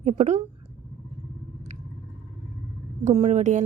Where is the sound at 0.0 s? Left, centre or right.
Right.